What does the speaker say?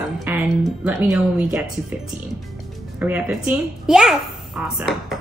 And let me know when we get to 15. Are we at 15? Yes. Awesome.